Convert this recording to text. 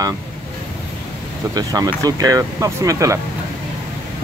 Co też mamy? Cukier. No w sumie tyle.